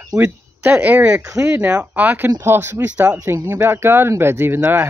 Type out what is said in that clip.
With that area clear now, I can possibly start thinking about garden beds, even though I